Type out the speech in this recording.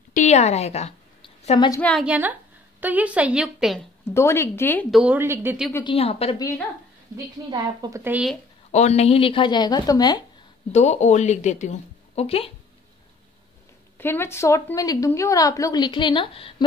TR आएगा। समझ में आ गया ना? तो ये संयुक्त है। दो लिख दिए, दो और लिख देती हूँ क्योंकि यहाँ पर अभी ना दिख नहीं रहा है, आपको पता ही है, और नहीं लिखा जाएगा तो मैं दो और लिख देती हूँ। ओके, फिर मैं शॉर्ट में लिख दूंगी और आप लोग लिख लेना। मैं।